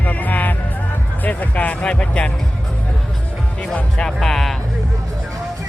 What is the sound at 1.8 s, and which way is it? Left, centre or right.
Music, left.